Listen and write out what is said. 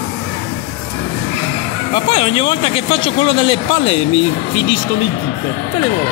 Ma poi ogni volta che faccio quello delle palle mi finiscono i dito. Tutte le volte.